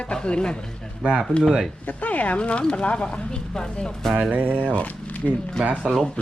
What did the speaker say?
ตะคืนน่ะ ว่าไปเรื่อย จะแต่มันนอนบ่หลับอ่ะ ตายแล้ว นี่มาสลบ